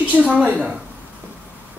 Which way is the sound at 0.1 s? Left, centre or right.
Right.